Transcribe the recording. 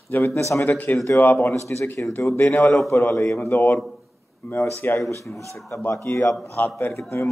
जब इतने समय तक खेलते हो आप, ऑनेस्टी से खेलते हो, देने वाला ऊपर वाला ही है, मतलब और मैं इसके आगे कुछ नहीं बोल सकता। बाकी आप हाथ पैर कितने भी।